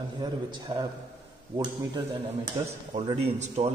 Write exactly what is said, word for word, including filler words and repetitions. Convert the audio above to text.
Here which have voltmeters and ammeters already installed.